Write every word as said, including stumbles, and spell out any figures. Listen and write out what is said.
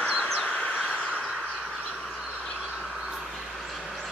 (no speech)